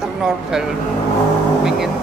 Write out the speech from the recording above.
Nordal pingin.